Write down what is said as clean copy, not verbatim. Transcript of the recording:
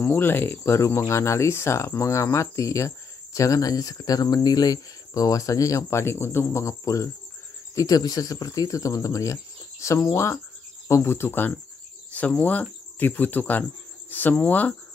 Mulai baru menganalisa, mengamati ya. Jangan hanya sekedar menilai bahwasanya yang paling untung pengepul. Tidak bisa seperti itu teman-teman ya. Semua membutuhkan, semua dibutuhkan, semua.